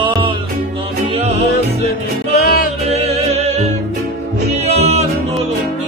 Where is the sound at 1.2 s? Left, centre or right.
Right.